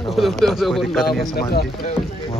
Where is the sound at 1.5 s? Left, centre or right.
Left.